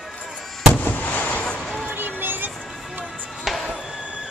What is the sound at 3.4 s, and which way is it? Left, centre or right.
Music, centre.